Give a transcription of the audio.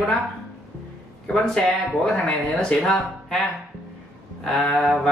Của nó, cái bánh xe của cái thằng này thì nó xịn hơn ha. Và.